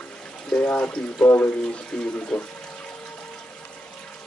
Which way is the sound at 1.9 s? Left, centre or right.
Centre.